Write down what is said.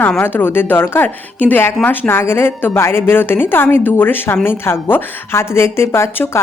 আমারও তো রোদের দরকার, কিন্তু এক মাস না গেলে তো বাইরে বেরোতে নেই, তো আমি দুয়ারের সামনেই থাকবো। হাতে দেখতেই পাচ্ছ।